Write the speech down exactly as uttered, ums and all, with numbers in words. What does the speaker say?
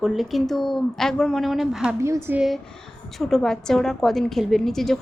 করলে। কিন্তু একবার মনে মনে ভাবিও যে ছোটো বাচ্চা, ওরা কদিন খেলবে, নিচে যখন।